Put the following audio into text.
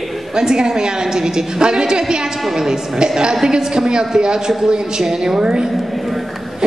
When's it coming out on DVD? I'm going to do a theatrical release first, though. I think it's coming out theatrically in January.